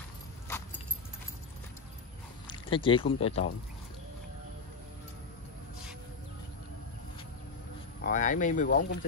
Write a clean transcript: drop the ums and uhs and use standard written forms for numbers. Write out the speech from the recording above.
Thấy chị cũng tội tội. Rồi Hải My 14 cũng.